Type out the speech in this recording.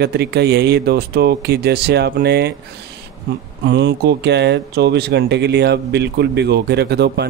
का तरीका यही है दोस्तों कि जैसे आपने मूंग को क्या है 24 घंटे के लिए आप बिल्कुल भिगो के रख दो।